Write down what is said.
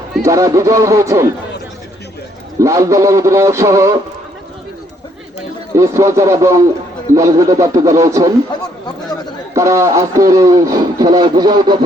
যারা বিজয় হয়েছেন, লাল দলের অধিনায়ক সহ স্পন্সর এবং ম্যানেজমেন্টের দায়িত্বে যারা রয়েছেন, তারা আজকের এই খেলায় বিজয়।